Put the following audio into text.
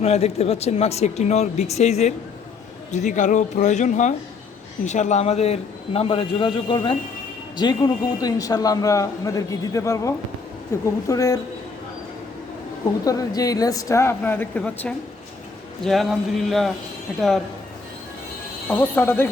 আপনারা দেখতে পাচ্ছেন মাক্সি একটি নর বিগ সাইজের। যদি কারো প্রয়োজন হয় ইনশাল্লাহ আমাদের নাম্বারে যোগাযোগ করবেন। যে কোনো কবুতর ইনশাল্লাহ আমরা আপনাদেরকে দিতে পারবো। তো কবুতরের যে লেজটা আপনারা দেখতে পাচ্ছেন যে আলহামদুলিল্লাহ এটার অবস্থাটা দেখে।